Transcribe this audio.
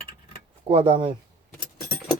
Wkładamy.